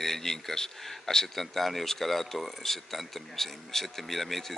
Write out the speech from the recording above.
Degli Incas. A 70 anni ho scalato 7.000 metri.